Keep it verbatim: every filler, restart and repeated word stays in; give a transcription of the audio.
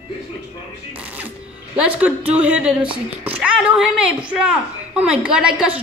Let's go do hit it. Ah, don't hit me! Oh my god, I got.